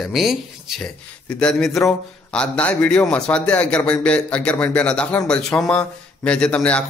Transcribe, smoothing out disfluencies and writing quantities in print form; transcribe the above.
Semi છે. વિદ્યાર્થી મિત્રો, આજના વિડીયોમાં સ્વાધ્યાય 11.2, 11.2ના દાખલા નંબર 6માં મેં જે તમને આખું